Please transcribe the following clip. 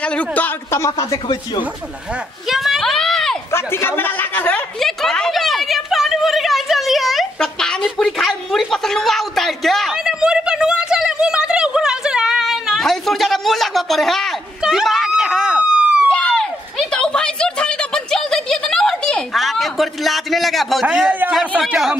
रुक तो तमाशा देखबै छियो। ये my कथी के मेला लागल है? ये कथी के पानी पूरी खाइ चलिए। त पानी पूरी खाए मुड़ी पर नुआ उतार के। नहीं मुड़ी पर नुआ चले मुंह मात्र उघड़ल चले ना। भैंसुर ज्यादा मुंह लगवा पड़े है दिमाग ने है। ये तो भैंसुर थाली तो अपन चल देतिए त ना होतिए। आ के कोई लाज नहीं लगा भौजी। हम।